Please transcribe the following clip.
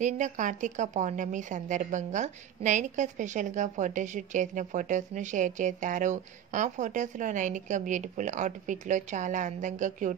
నిన్న కార్తీక పౌర్ణమి సందర్భంగా నైనిక స్పెషల్గా ఫోటోషూట్ చేసిన ఫొటోస్ను షేర్ చేశారు. ఆ ఫొటోస్లో నైనిక బ్యూటిఫుల్ అవుట్ఫిట్లో చాలా అందంగా క్యూట్.